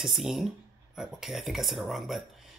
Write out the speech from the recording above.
Tisane. Okay, I think I said it wrong, but